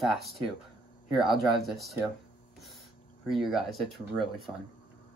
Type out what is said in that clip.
Fast too. Here, I'll drive this too. For you guys, it's really fun.